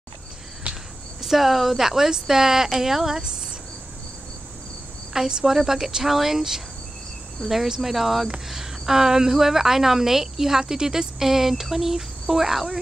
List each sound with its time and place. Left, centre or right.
0.7 s insect: right
1.2 s a woman's voice: centre
5.1 s a woman's voice: centre